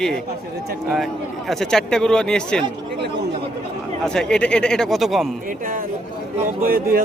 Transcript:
আচ্ছা, চারটে গরু নিয়ে এসছেন। আচ্ছা, এটা এটা এটা কত কম? এটা 90 2।